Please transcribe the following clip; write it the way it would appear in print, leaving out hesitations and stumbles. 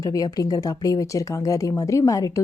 ரவி அப்படிங்கிறத அப்படியே வச்சிருக்காங்க. அதே மாதிரி மேரிட் டு